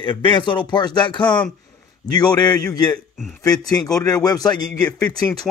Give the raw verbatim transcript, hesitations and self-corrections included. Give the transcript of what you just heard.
Advanced Auto Parts dot com. You go there, you get fifteen, go to their website, you get fifteen, twenty.